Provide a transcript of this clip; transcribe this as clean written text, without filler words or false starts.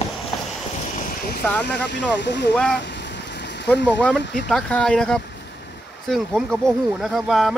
สงสารนะครับพี่น้อง บ่ฮู้ว่า เพิ่นบอกว่ามันติดตาข่ายนะครับ ซึ่งผมก็บ่ฮู้นะครับว่า